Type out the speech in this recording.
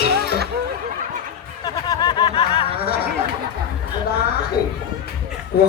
ก็ได้ กลัว